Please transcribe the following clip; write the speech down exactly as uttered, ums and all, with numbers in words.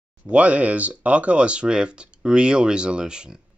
What is Oculus Rift real resolution?